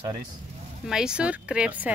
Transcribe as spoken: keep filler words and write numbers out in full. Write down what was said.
Saris. Mysore crepe.